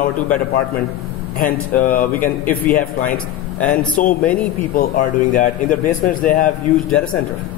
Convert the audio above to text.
Our two-bed apartment, and we can, if we have clients, and so many people are doing that. In their basements, they have huge data center.